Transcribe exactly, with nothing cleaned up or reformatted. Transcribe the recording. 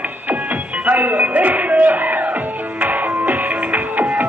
最後、レッツ。